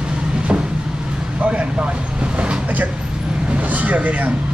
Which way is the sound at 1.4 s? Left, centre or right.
Right.